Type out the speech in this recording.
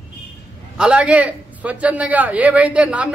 అలాగే స్వచ్ఛందంగా ఏవైతే